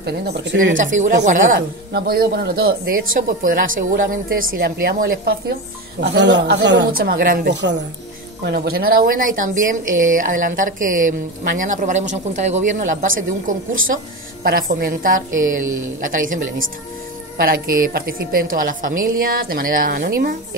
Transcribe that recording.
Porque tiene muchas figuras guardadas, no ha podido ponerlo todo. De hecho, pues podrá seguramente, si le ampliamos el espacio, hacerlo mucho más grande. Ojalá. Bueno, pues enhorabuena y también adelantar que mañana aprobaremos en Junta de Gobierno las bases de un concurso para fomentar la tradición belenista, para que participen todas las familias de manera anónima.